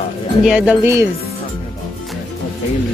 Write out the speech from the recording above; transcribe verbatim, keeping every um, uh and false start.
Yeah, the leaves. Talking about. Yeah, it's called bay.